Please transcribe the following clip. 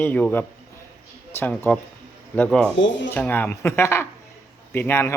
อยู่กับ ช่างก๊อฟแล้วก็ช่างงาม ปิดงานครับ